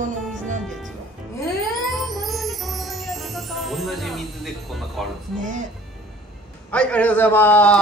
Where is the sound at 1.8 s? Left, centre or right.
Centre.